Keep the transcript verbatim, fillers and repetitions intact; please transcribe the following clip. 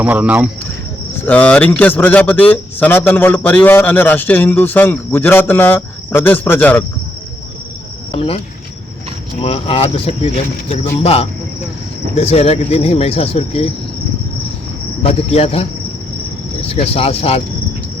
તમારું નામ? અ, રિંકેશ પ્રજાપતિ, સનાતન વર્લ્ડ પરિવાર અને રાષ્ટ્રીય હિન્દુ સંઘ ગુજરાતના પ્રદેશ પ્રચારક. कामना। माँ आदिशक्ति जग- जगदम्बा दशहरा के दिन ही महिषासुर की वध किया था। इसके साथ साथ।